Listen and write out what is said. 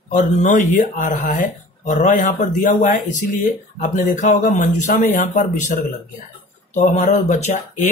और न ये आ रहा है और र यहाँ पर दिया हुआ है, इसीलिए आपने देखा होगा मंजूषा में यहाँ पर विसर्ग लग गया है। तो अब हमारा पास बचा